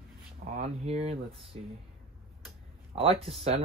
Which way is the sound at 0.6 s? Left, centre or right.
Right.